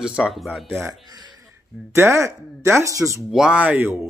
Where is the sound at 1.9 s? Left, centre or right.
Right.